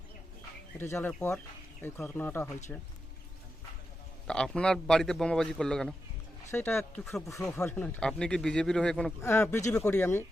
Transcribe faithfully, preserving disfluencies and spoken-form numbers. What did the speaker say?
রেজাল্টের পর এই ঘটনাটা হয়েছে। তা আপনার বাড়িতে বোমাবাজি করলো কেন? সেইটা কি করে বলবো বলেন? আপনি কি বিজেপির হয়ে কোনো? হ্যাঁ, বিজেপি করি আমি।